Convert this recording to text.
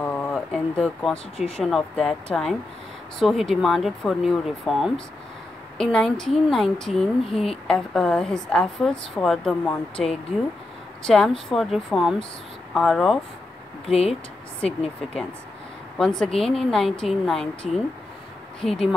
In the constitution of that time. So he demanded for new reforms. In 1919, his efforts for the Montagu Chelmsford reforms are of great significance. Once again in 1919, he demanded